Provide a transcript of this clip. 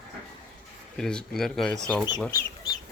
Bilezikliler gayet sağlıklılar.